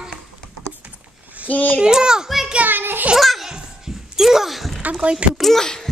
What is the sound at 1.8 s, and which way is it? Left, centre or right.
Speech, centre.